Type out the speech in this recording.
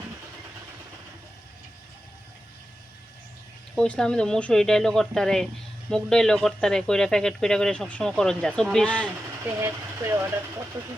কইছিলাম তো মুসুরি ডাইলো করতারে, মুগ ডাইলো করতারে, কইরা প্যাকেট কইরা করে সবসময় করন যা 24। প্যাকেট করে অর্ডার করতেছি।